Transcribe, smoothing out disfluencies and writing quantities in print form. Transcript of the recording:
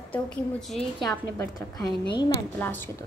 तो कि मुझे क्या आपने व्रत रखा है? नहीं, मैंने तो लास्ट के दो।